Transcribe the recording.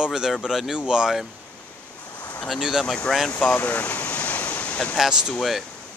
Over there, but I knew why. And I knew that my grandfather had passed away.